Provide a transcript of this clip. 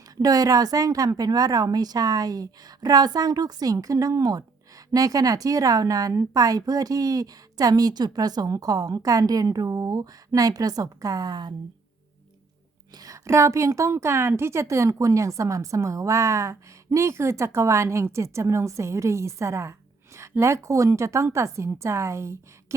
โดยเราแสร้งทำเป็นว่าเราไม่ใช่ เราสร้างทุกสิ่งขึ้นทั้งหมด ในขณะที่เรานั้นไปเพื่อที่จะมีจุดประสงค์ของการเรียนรู้ในประสบการณ์ เราเพียงต้องการที่จะเตือนคุณอย่างสม่ำเสมอว่า นี่คือจักรวาลแห่งเจตจำนงเสรีอิสระ และคุณจะต้องตัดสินใจ